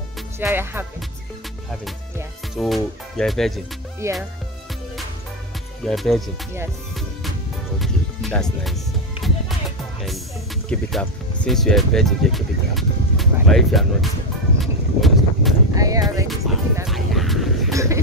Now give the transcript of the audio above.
Should I haven't? Haven't. Yes. So you're a virgin? Yeah. You're a virgin? Yes. Okay, that's nice. And keep it up. Since you're a virgin, you keep it up. Right. But if you are not, God is looking at you. I am, and he's looking at me.